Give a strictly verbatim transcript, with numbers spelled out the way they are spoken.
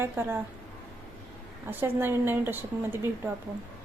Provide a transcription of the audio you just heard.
करा. अशाच नवीन नवीन रेसिपीमध्ये भेटू आपण.